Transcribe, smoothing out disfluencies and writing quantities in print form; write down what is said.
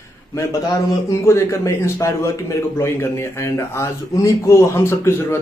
मैं बता रहा हूँ, उनको देखकर मैं इंस्पायर हुआ कि मेरे को ब्लॉगिंग करनी है। एंड आज उन्हीं को हम सबकी ज़रूरत।